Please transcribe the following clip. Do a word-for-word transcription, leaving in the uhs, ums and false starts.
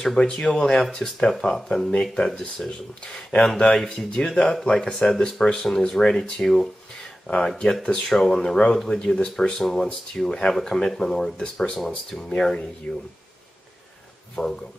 But you will have to step up and make that decision. And uh, if you do that, like I said, this person is ready to uh, get this show on the road with you. This person wants to have a commitment, or this person wants to marry you, Virgo.